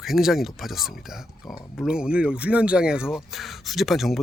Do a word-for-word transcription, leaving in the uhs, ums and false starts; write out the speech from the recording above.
굉장히 높아졌습니다. 어, 물론 오늘 여기 훈련장에서 수집한 정보.